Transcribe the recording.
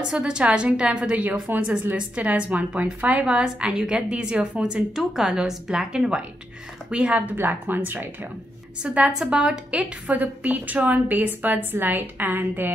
Also, the charging time for the earphones is listed as 1.5 hours, and you get these earphones in two colors, black and white. We have the black ones right here. So that's about it for the pTron Bassbuds Lite and their